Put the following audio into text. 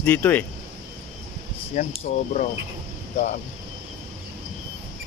Dito eh. Yan, sobra oh. Dami.